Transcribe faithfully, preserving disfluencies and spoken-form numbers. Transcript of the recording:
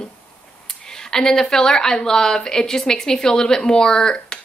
And then the filler I love. It just makes me feel a little bit more